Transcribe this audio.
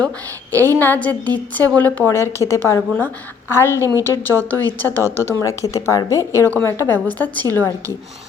এই না যে দিচ্ছে বলে পরে আর খেতে পারবো না, আনলিমিটেড, যত ইচ্ছা তত তোমরা খেতে পারবে, এরকম একটা ব্যবস্থা ছিল আর কি।